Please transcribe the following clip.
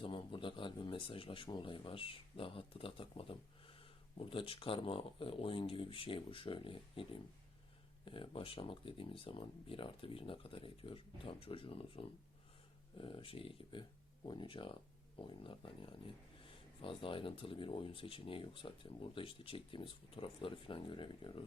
Zaman burada galiba mesajlaşma olayı var. Daha hattı da takmadım. Burada çıkarma oyun gibi bir şey bu. Şöyle gireyim. Başlamak dediğimiz zaman 1 artı 1 ne kadar ediyor? Tam çocuğunuzun şeyi gibi oynayacağı oyunlardan yani. Fazla ayrıntılı bir oyun seçeneği yok zaten. Burada işte çektiğimiz fotoğrafları falan görebiliyoruz.